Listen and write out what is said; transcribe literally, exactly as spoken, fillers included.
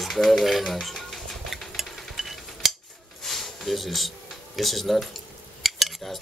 It's very, very nice. This is this is not fantastic.